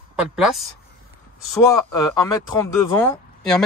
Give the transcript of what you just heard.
Pas de place. Soit 1,30 m devant et 1,30 m.